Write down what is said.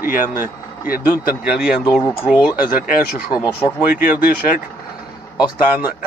Dönteni kell ilyen dolgokról, ezek elsősorban szakmai kérdések, aztán.